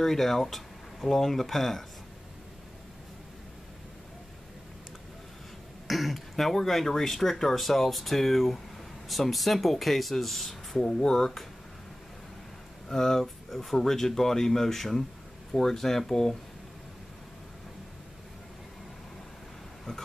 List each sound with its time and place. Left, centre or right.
0.0 s speech: centre
5.9 s speech: centre
10.8 s speech: left
12.8 s speech: centre